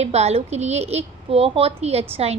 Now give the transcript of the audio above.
बालों के लिए एक बहुत ही अच्छा।